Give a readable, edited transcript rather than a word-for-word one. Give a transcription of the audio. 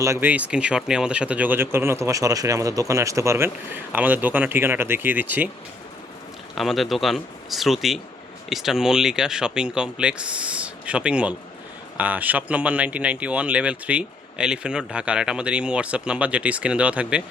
লাগবে স্ক্রিনশট নিয়ে আমাদের সাথে যোগাযোগ করবেন অথবা সরাসরি আমাদের দোকানে আসতে পারবেন। আমাদের দোকানের ঠিকানাটা দেখিয়ে দিচ্ছি। আমাদের দোকান Shruti, Eastern Mallika shopping complex, shopping mall, shop number 1991, level 3, Elephant Road, Dhaka. এটা আমাদের imo WhatsApp number, যেটা স্ক্রিনে দেওয়া থাকবে।